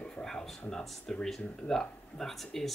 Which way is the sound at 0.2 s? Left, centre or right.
Centre.